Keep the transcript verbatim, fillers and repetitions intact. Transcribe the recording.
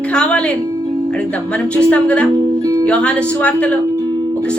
కావాలి అని అడుగుదాం. మనం చూస్తాం కదా యోహాను సువార్తలో. ఒక.